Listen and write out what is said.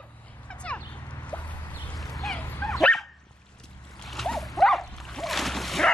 Goed zo.